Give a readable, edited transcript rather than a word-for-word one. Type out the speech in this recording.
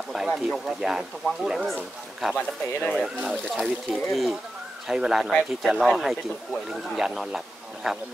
ไปที่อุทยานที่แหลมสิงห์นะครับโดยเราจะใช้วิธีที่ใช้เวลาหน่อยที่จะล่อให้ลิงกินยานอนหลับนะครับ